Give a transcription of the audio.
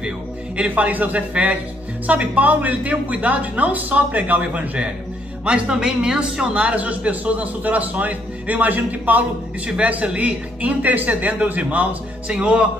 Ele fala isso aos Efésios. Sabe, Paulo, ele tem o cuidado de não só pregar o evangelho, mas também mencionar as outras pessoas nas suas orações. Eu imagino que Paulo estivesse ali intercedendo pelos irmãos. Senhor,